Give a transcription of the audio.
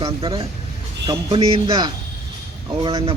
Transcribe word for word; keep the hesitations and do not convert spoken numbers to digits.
ಮುಖಾಂತರ ಕಂಪನಿಯಿಂದ ಅವುಗಳನ್ನು.